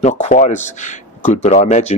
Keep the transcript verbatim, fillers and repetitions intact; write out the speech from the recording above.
Not quite as good, but I imagine.